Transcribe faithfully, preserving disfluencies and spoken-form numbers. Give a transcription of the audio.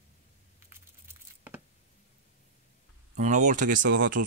Una volta che è stato fatto.